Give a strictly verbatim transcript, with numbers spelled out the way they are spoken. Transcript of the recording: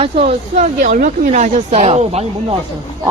와서 수확이 얼마큼이나 하셨어요? 아우, 많이 못 나왔어요.